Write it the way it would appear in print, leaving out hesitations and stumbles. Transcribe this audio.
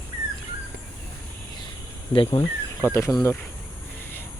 দেখুন কত সুন্দর।